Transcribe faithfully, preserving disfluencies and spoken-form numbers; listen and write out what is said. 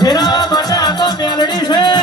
ફેરાવા માટે આ તો મેલડી છે.